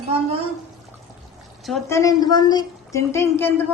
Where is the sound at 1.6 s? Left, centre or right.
Centre.